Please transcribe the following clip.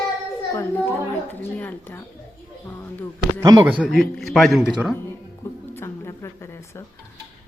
कॉलनीतल्या मैत्रिणी आलत्या दोघी. थांबव कसं पाय देऊन त्याच्यावर, हा? खूप चांगल्या प्रकारे असं.